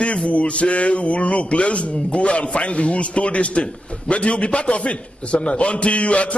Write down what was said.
Will say, well, look, let's go and find who stole this thing. But he'll be part of it until you are.